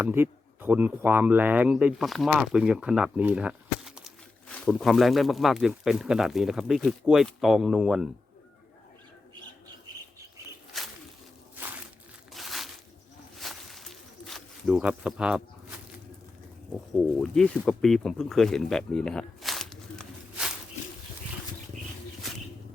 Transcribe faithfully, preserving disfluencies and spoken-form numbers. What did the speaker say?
ที่ทนความแล้งได้มากๆเป็นอย่างขนาดนี้นะฮะ ทนความแล้งได้มากๆยังเป็นขนาดนี้นะครับ นี่คือกล้วยตองนวล ดูครับสภาพ โอ้โหยี่สิบกว่าปีผมเพิ่งเคยเห็นแบบนี้นะฮะ